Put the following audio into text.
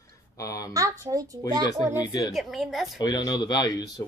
I'll trade you What do you guys think we did? Give me this. Well, we don't know the values, so.